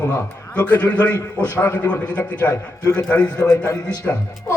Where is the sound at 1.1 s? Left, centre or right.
Left.